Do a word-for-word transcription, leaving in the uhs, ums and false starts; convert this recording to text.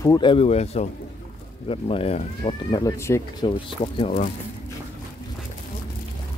Food everywhere, so I got my uh, watermelon shake, so it's walking around.